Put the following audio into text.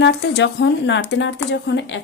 নাড়তে নাড়তে যখন।